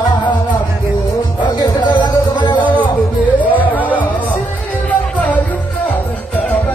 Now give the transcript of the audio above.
Oke, kita lagu kepada Lolo.